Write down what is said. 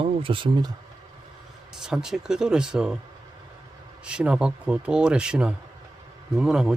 좋습니다. 산채 그대로 해서 신화 받고 또 오래 신화 너무나.